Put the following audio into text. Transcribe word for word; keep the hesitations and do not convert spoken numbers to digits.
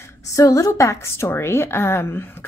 So a little backstory, um,